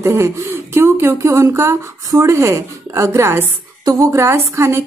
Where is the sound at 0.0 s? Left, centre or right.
Right.